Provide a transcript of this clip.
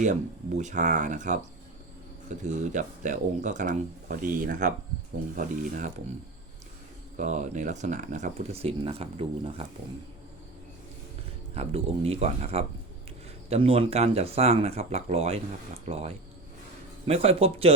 ลี่ยมบูชานะครับ ก็ถือจับแต่องค์ก็กำลังพอดีนะครับ องค์พอดีนะครับผม ก็ในลักษณะนะครับ พุทธศิลป์นะครับดูนะครับผม ครับดูองค์นี้ก่อนนะครับ จำนวนการจัดสร้างนะครับ หลักร้อยนะครับ หลักร้อย ไม่ค่อยพบเจอ